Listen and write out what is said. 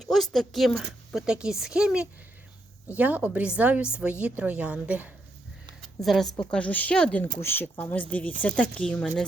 Ось по такій схемі я обрізаю свої троянди. Зараз покажу ще один кущик вам. Ось дивіться, такий у мене.